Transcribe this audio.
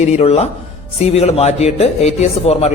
രീതിയിലുള്ള സിവികൾ മാറ്റിയിട്ട് ATS format.